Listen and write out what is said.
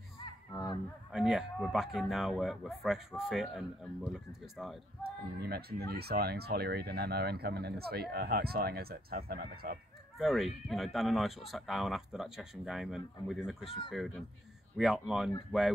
And yeah, we're back in now, we're fresh, we're fit, and we're looking to get started. And you mentioned the new signings, Holly Reid and Emma Owen coming in this week. How exciting is it to have them at the club? Very. You know, Dan and I sort of sat down after that Chesham game and within the Christmas period, and we outlined where